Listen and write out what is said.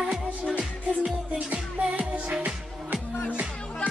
'Cause nothing can measure.